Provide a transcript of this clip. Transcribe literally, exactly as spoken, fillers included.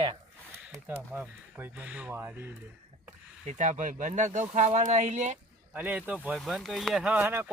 એ તો અમારા ભાઈબંધો વાળી લે. એ તાર ભાઈ બંને ઘઉં ખાવાના હી લે. અલે એ તો ભાઈબંધ તો યાર હા.